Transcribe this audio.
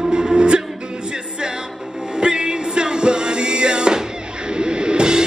Don't lose yourself being somebody else.